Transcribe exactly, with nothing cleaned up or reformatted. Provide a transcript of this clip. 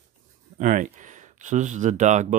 All right, so this is the Dogboa.